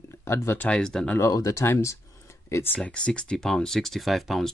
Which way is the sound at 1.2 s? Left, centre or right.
Left.